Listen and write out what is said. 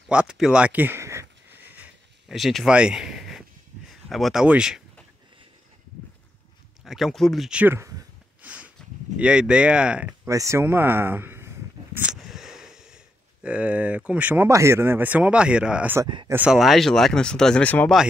Quatro pilar aqui. A gente vai botar hoje. Aqui é um clube de tiro. E a ideia vai ser uma, como chama? Uma barreira, né? Vai ser uma barreira. Essa laje lá que nós estamos trazendo vai ser uma barreira.